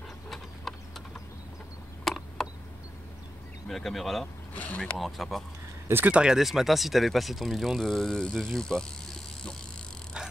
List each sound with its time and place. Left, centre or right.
0.3 s a sound: centre
2.0 s a sound: centre
3.6 s speech: centre
4.6 s speech: left
4.9 s speech: centre
6.0 s speech: centre
6.3 s speech: centre
8.5 s vehicle: centre